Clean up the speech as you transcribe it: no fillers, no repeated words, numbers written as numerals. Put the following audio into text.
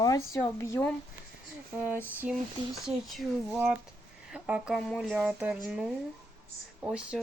Ось об'єм 7000 Вт акумулятор. Ну, ось.